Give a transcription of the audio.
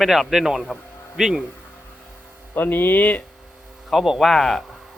ไม่ได้หลับได้นอนครับ วิ่ง ตอนนี้ เขาบอกว่า